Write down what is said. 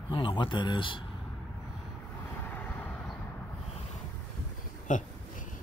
I don't know what that is. Huh.